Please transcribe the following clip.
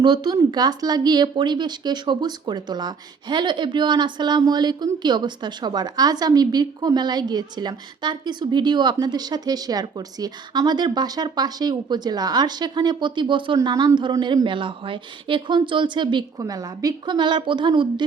নতুন গাছ লাগিয়ে পরিবেশকে সবুজ করে তোলা। হ্যালো এভরিওয়ান, আসসালামু আলাইকুম। কি অবস্থা সবার? আজ আমি বৃক্ষ মেলায় গিয়েছিলাম, তার কিছু ভিডিও আপনাদের সাথে শেয়ার করছি। আমাদের বাসার পাশেই উপজেলা, আর সেখানে প্রতি বছর নানান ধরনের মেলা হয়। এখন চলছে বৃক্ষ মেলা। বৃক্ষ মেলার প্রধান উদ্দেশ্য।